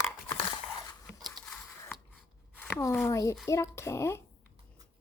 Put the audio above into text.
이렇게.